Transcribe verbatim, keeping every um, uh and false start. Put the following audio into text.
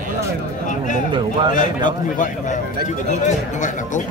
Nhưng mà bóng đều quá lấy đập như vậy mà chịu như vậy là tốt.